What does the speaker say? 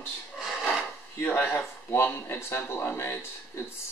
Here I have one example I made. It's